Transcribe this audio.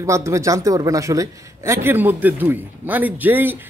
মাধ্যমে জানতে পারবেন আসলে একের মধ্যে দুই, মানে যেই